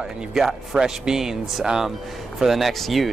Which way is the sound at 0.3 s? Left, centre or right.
Centre.